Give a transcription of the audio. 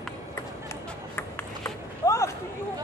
Ах ты,